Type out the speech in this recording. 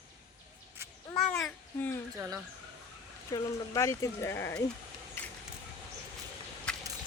চলো। চলো আমরা বাড়িতে যাই।